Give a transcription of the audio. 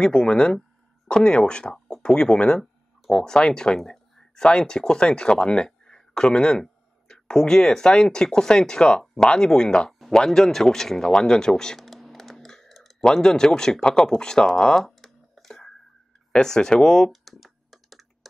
보면은 컨닝 해봅시다. 보기 보면은 sin t가 있네. sin t, cosine t가 맞네. 그러면은 보기에 sin t, cosine t가 많이 보인다. 완전 제곱식입니다. 완전 제곱식. 완전 제곱식 바꿔봅시다. S 제곱.